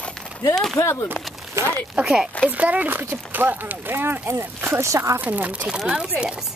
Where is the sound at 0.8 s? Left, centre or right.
Left.